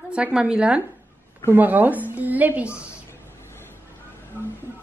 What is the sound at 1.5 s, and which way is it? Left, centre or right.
Speech, right.